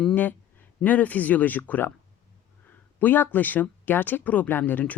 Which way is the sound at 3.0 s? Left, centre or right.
Left.